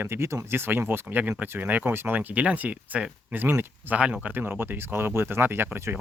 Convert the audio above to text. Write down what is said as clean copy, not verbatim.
Антибітум зі своїм воском, як він працює на якомусь маленькій ділянці, це не змінить загальну картину роботи віску, але ви будете знати, як працює.